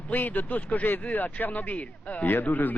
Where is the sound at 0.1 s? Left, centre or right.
Left.